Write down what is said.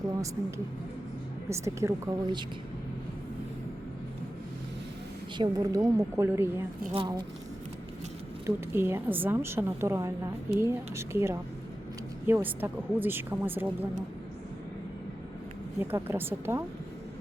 Класненький. Ось такі рукавички. Ще в бордовому кольорі є. Вау! Тут і замша натуральна, і шкіра. І ось так гудзичками зроблено. Яка красота!